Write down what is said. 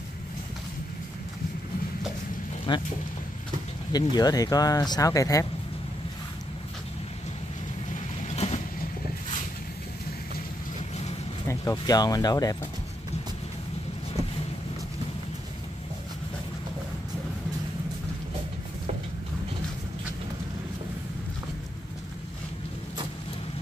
Đó. Chính giữa thì có 6 cây thép. Cột tròn mình đổ đẹp lắm.